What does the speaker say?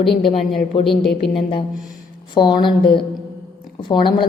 ഉണ്ട്, മഞ്ഞൾപ്പൊടി ഉണ്ട്, പിന്നെന്താ ഫോണുണ്ട്. ഫോൺ നമ്മൾ.